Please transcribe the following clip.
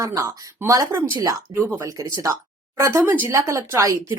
മലപ്പുറം ജില്ല രൂപവൽക്കരിച്ചത്. പ്രഥമ ജില്ലാ കളക്ടറായി.